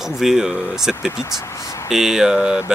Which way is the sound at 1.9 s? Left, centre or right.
Centre.